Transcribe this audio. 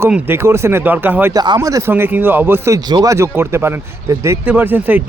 ডেকোরেশনের দরকার হয় তো আমাদের সঙ্গে কিন্তু অবশ্যই যোগাযোগ করতে পারেন। তো দেখতে পাচ্ছেন সেই।